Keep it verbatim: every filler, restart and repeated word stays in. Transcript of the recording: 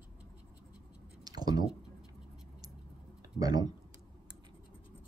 Chrono. Ballon.